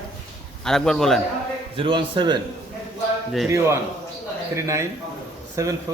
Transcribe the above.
আরেকবার বলেন। 017 3139 74।